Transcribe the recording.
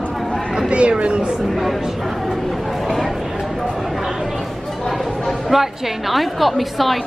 A beer and some lunch. Right, Jane, I've got me side